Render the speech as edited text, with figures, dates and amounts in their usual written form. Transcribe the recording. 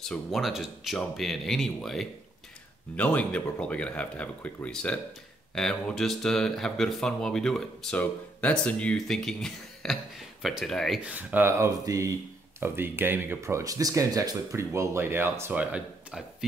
So why not just jump in anyway, knowing that we're probably going to have to have a quick reset, and we'll just have a bit of fun while we do it. So that's the new thinking for today of the gaming approach. This game's actually pretty well laid out, so I feel